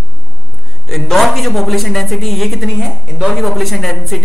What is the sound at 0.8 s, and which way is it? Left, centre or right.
A woman's voice, centre.